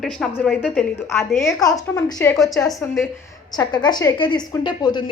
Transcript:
Nutrition observe అయితే తెలియదు. అదే కాస్ట్ మనకి షేక్ వచ్చేస్తుంది. చక్కగా షేకే తీసుకుంటే పోతుంది.